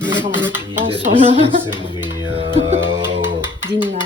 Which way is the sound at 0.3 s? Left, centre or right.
Centre.